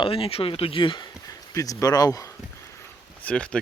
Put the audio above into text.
Але нічого, я тоді підзбирав цих.